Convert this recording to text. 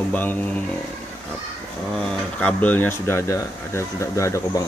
Lubang kabelnya sudah ada, sudah ada lubang.